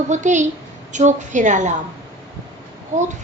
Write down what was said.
হতেই চোখ ফেরালাম।